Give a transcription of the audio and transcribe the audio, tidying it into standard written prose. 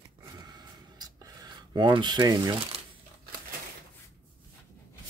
Juan Samuel.